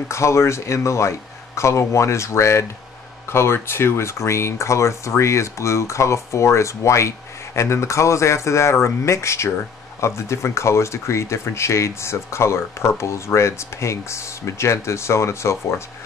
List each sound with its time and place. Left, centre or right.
0.1 s speech: left